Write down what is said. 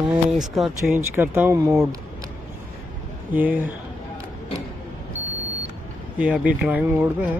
मैं इसका चेंज करता हूँ मोड। ये अभी ड्राइव मोड पे है।